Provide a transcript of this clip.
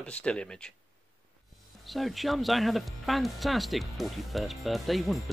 Of a still image. So chums, I had a fantastic 41st birthday. You wouldn't